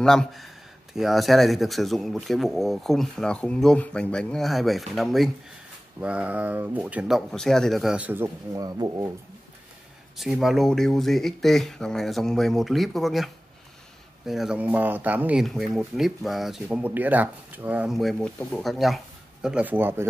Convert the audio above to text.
5. Thì xe này thì được sử dụng một cái bộ khung là khung nhôm, vành bánh 27,5 inch và bộ chuyển động của xe thì được sử dụng bộ Shimano DOG XT, dòng này là dòng 11 líp các bác nhé. Đây là dòng M8000 11 líp và chỉ có một đĩa đạp cho 11 tốc độ khác nhau, rất là phù hợp.